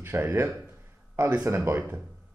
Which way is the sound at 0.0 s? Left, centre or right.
Right.